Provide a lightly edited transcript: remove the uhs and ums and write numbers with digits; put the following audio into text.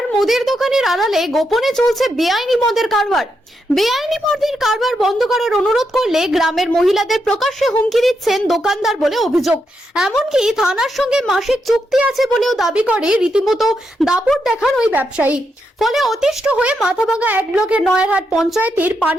মুদির দোকানের আড়ালে গোপনে চলছে বেআইনি মদের কারবার। বেআইনি মদের কারবার বন্ধ করার অনুরোধ করলে গ্রামের মহিলাদের প্রকাশ্যে হুমকি দিচ্ছেন দোকানদার বলে অভিযোগ। এমনকি থানার সঙ্গে মাসিক চুক্তি আছে বলেও দাবি করে রীতিমতো দাপট দেখান ওই ব্যবসায়ী। ফলে অতিষ্ঠ হয়ে মাথাভাঙা এক ব্লকের নয়ারহাট পঞ্চায়েতের পানি।